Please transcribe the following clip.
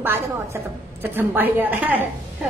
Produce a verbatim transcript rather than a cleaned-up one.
បាយទៅ ចិតសិប ចិតសិបប្រាំបីនាក់ដែរ។